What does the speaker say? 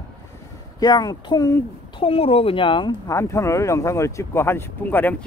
그냥 통으로 그냥 한 편을 영상을 찍고 한 10분가량.